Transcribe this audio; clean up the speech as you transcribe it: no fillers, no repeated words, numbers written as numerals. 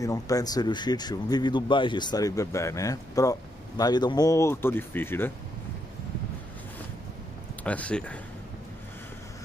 Non penso di riuscirci. Un Vivi Dubai ci starebbe bene, però la vedo molto difficile. Eh sì.